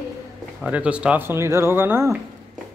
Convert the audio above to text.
अरे तो staff only इधर होगा ना।